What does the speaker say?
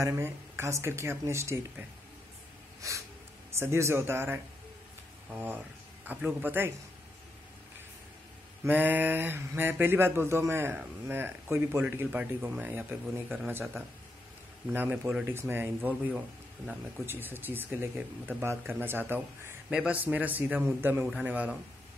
बारे में, खास करके अपने स्टेट पे सदियों से होता आ रहा है। और आप लोगों को पता है, मैं पहली बात बोलता हूँ, मैं कोई भी पॉलिटिकल पार्टी को मैं यहाँ पे वो नहीं करना चाहता, ना मैं पॉलिटिक्स में इन्वॉल्व भी हूँ, ना मैं कुछ इस चीज़ के लेके मतलब बात करना चाहता हूँ। मैं बस मेरा सीधा मुद्दा मैं उठाने वाला हूँ।